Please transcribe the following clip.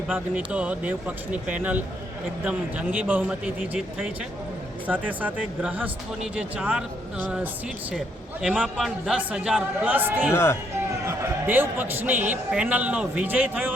વિભાગની તો દેવપક્ષની પેનલ એકદમ જંગી બહુમતીથી જીત થઈ છે. સાથે સાથે ગ્રહસ્થોની જે 4 સીટ છે એમાં પણ 10,000 પ્લસથી દેવપક્ષની પેનલનો વિજય થયો.